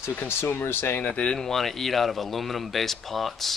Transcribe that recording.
To consumers saying that they didn't want to eat out of aluminum-based pots.